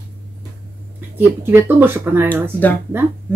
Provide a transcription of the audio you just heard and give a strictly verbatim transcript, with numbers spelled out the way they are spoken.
Тебе, тебе то больше понравилось? Да. Да?